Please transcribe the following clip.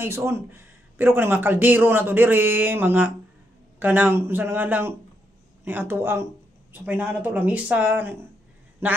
Igsoon. Pero kanang mga kaldero na to dire, mga kanang unsa na nga lang ni ato ang sa painaan na to lamisa. Na.